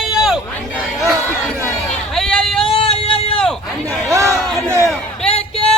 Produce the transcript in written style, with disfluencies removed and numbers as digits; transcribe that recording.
ಅಯ್ಯಯ್ಯೋ ಅಯ್ಯಯ್ಯೋ, ಬೇಕೇ.